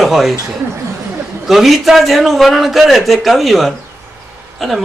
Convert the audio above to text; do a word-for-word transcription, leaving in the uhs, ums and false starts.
હોય છે. કવિતા જેનું વર્ણન કરે તે કવિવર અને.